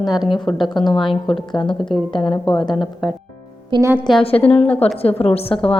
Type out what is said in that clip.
ഇറങ്ങി ഫുഡൊക്കെ ഒന്ന് വാങ്ങിക്കൊടുക്കുക എന്നൊക്കെ കരുതിയിട്ട് അങ്ങനെ പോയതാണ്. അപ്പോൾ പിന്നെ അത്യാവശ്യത്തിനുള്ള കുറച്ച് ഫ്രൂട്ട്സൊക്കെ.